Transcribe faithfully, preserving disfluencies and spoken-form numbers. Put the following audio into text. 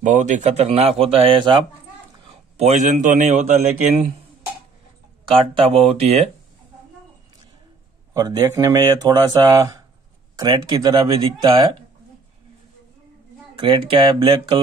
बहुत ही खतरनाक होता है ये सांप। पॉइजन तो नहीं होता लेकिन काटता बहुत ही है। और देखने में ये थोड़ा सा क्रेट की तरह भी दिखता है। क्रेट क्या है, ब्लैक कलर।